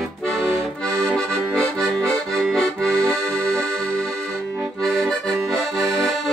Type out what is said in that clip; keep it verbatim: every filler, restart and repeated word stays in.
(no speech)